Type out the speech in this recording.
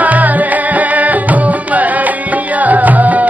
रे उमरिया।